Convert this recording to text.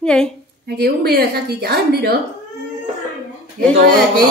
Cái gì? Chị uống bia là sao chị chở em đi được? Vậy thôi chị.